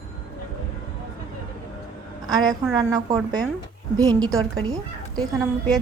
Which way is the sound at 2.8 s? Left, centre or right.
Centre.